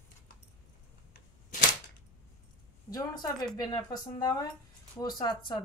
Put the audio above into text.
Zone सा बेबे ने पसंद आवे वो साथ साथ।